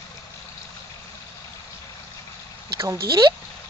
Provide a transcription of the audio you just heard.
You gonna get it?